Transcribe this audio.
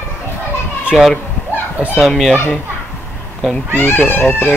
चार असामियाँ हैं। कंप्यूटर।